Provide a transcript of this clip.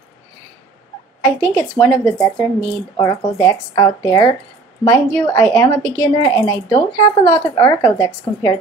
I think it's one of the better made oracle decks out there. Mind you, I am a beginner and I don't have a lot of oracle decks compared